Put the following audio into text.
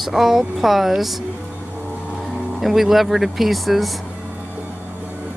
All paws, and we love her to pieces.